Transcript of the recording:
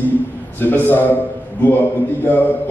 Sebesar 23.